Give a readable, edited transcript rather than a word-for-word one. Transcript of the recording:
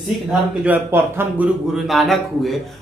सिख धर्म के जो है प्रथम गुरु गुरु नानक हुए।